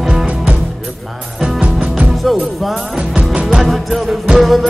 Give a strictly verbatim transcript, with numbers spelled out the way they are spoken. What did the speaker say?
You're mine. So fine. Like to tell this world.